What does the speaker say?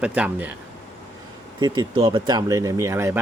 ประจำเนี่ย ที่ติดตัวประจำเลยเนี่ยมีอะไรบ้าง